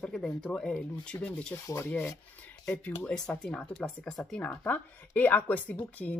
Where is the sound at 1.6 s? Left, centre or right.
Left.